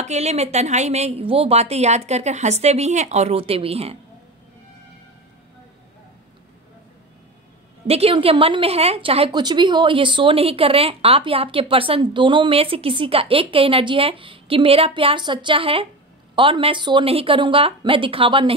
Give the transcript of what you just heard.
अकेले में तन्हाई में वो बातें याद कर कर हंसते भी हैं और रोते भी हैं। देखिए उनके मन में है, चाहे कुछ भी हो, ये शो नहीं कर रहे हैं। आप या आपके पर्सन दोनों में से किसी का एक का एनर्जी है कि मेरा प्यार सच्चा है और मैं शो नहीं करूंगा, मैं दिखावा नहीं।